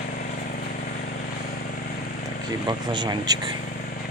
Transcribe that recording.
Такий баклажанчик.